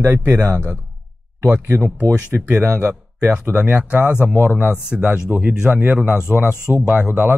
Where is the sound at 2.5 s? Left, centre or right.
Right.